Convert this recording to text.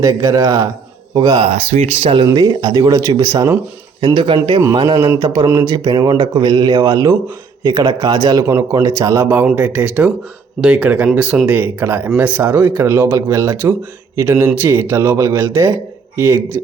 దగ్గర ఒక sweet stall ఉంది, అది కూడా చూపిస్తాను. ఎందుకంటే మన అనంతపురం నుంచి పెనుగొండకు వెళ్ళే వాళ్ళు ఇక్కడ కాజాలు కొనుక్కోండి, చాలా బాగుంటాయి టేస్ట్. ఇక్కడ కనిపిస్తుంది ఇక్కడ ఎంఎస్ఆర్, ఇక్కడ లోపలికి వెళ్ళొచ్చు. ఇటు నుంచి ఇట్లా లోపలికి వెళ్తే ఈ.